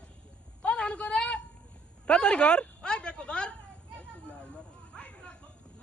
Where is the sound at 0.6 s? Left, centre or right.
Left.